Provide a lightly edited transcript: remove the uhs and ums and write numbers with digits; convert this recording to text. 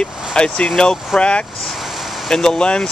I see no cracks in the lens.